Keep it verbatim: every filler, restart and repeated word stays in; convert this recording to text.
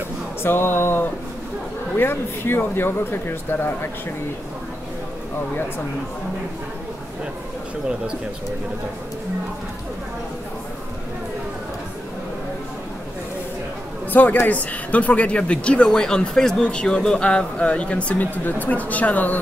So we have a few of the overclockers that are actually. Oh, we had some. Yeah, show one of those cams when we get it done. So guys, don't forget you have the giveaway on Facebook. You also have, uh, you can submit to the Twitch channel.